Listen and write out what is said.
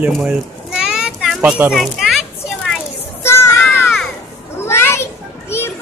На этом мы заканчиваем. Ставь лайк и.